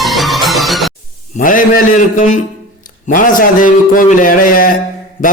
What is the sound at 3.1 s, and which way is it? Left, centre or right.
Speech, left.